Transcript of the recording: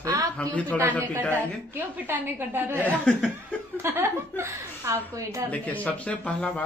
हम भी थोड़ा सा पिटाएंगे। क्यों पिटाने का डर है आपको? ये डर देखिए, सबसे पहला बात।